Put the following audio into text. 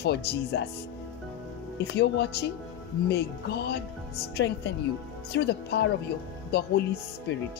For Jesus. If you're watching, may God strengthen you through the power of the Holy Spirit.